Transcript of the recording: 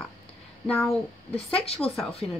Now, the sexual setup